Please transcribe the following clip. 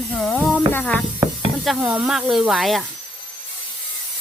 หอมนะคะ มันจะหอมมากเลยหวายอ่ะ